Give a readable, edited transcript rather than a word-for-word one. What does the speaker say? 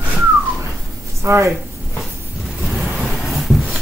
Sorry.